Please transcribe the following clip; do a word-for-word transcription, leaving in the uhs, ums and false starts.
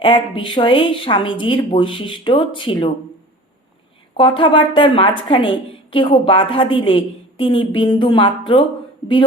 এক বিষয়ে স্বামীজির বৈশিষ্ট্য ছিল, কথাবার্তার মাঝখানে কেহ বাধা দিলে তিনি বিন্দুমাত্র।